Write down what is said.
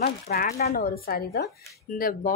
கிராண்டான ஒரு சாரீ தான். இந்த.